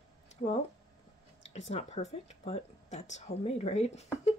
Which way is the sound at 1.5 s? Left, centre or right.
Left.